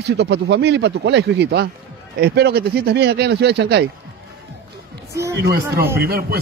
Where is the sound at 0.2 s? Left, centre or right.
Right.